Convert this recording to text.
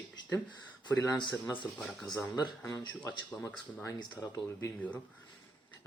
Çekmiştim. Freelancer nasıl para kazanılır? Hemen şu açıklama kısmında hangi tarafta olduğunu bilmiyorum.